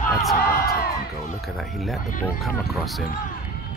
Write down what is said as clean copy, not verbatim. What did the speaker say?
That's a well taken goal. Look at that. He let the ball come across him.